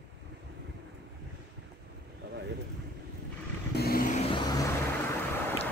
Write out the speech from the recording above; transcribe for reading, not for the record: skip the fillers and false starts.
Era ele.